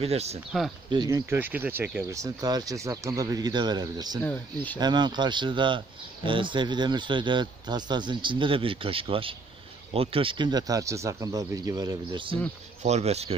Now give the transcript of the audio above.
Bilirsin. Ha. Bir gün köşkü de çekebilirsin. Tarihçesi hakkında bilgi de verebilirsin. Evet, inşallah. Hemen karşıda Seyfi Demirsoy Devlet Hastanesi'nin içinde de bir köşk var. O köşkün de tarihçesi hakkında bilgi verebilirsin. Forbes Köşkü.